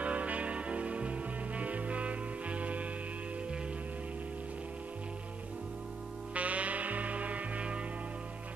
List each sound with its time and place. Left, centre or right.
0.0 s music: right
6.3 s music: right